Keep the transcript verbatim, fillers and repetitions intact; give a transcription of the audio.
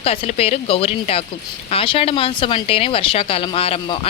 అసలు పేరు గౌరింటాకు. ఆషాఢ మాసం అంటేనే వర్షాకాలం ఆరంభం.